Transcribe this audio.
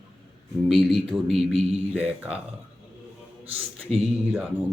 মিলিত নিবিড় একা স্থির আনন্দ।